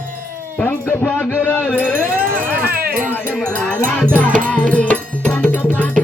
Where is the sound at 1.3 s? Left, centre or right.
Left.